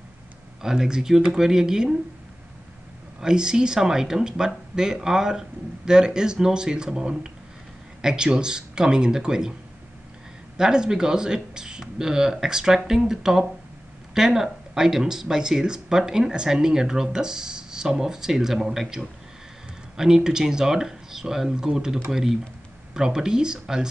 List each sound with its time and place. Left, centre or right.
0.6 s speech: centre
3.2 s speech: centre
10.6 s speech: centre